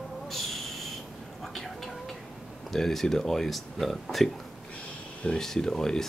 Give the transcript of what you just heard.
Okay. There you see the oil is thick. There you see the oil is.